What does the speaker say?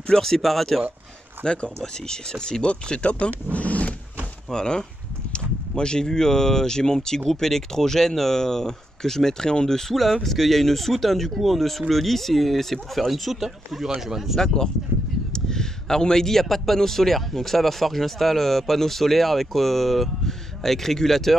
Pleur séparateur. Voilà. D'accord, bah ça c'est beau, c'est top. Hein. Voilà. Moi j'ai vu, j'ai mon petit groupe électrogène que je mettrai en dessous là, parce qu'il y a une soute hein, du coup en dessous le lit, c'est pour faire une soute. Hein. Tout du rangement dessous. D'accord. Alors on m'a dit il n'y a pas de panneau solaire, donc ça va falloir que j'installe panneau solaire avec régulateur.